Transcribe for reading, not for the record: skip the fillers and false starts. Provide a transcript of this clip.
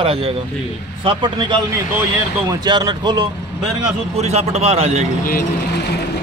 आ जाएगा। सापट निकालनी, दो ये दो वहाँ, चार नट खोलो, बैरिंगा सूद पूरी सापट बाहर आ जाएगी।